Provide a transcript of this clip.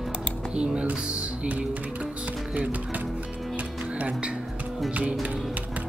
Email cuecoscape@gmail.